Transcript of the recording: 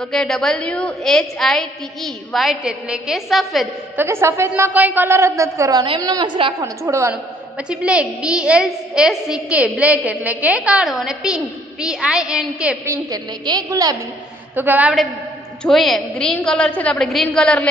તો કે WHITE, white એટલે કે સફેદ. તો કે સફેદમાં કંઈ કલર જ નથી કરવાનો, એમનેમ જ રાખવાનો, છોડવાનો. પછી black, BLACK, black એટલે કે કાળો. અને pink, PINK, pink એટલે કે ગુલાબી. તો કે હવે આપણે જોઈએ, ગ્રીન કલર છે તો આપણે ગ્રીન કલર.